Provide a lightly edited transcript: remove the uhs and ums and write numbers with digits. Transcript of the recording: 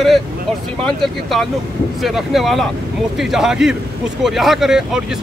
करे और सीमांचल की ताल्लुक से रखने वाला मुफ्ती जहांगीर उसको रिहा करे और इस।